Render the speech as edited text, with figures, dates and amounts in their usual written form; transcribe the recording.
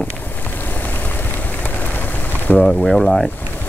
Rồi quẹo lại.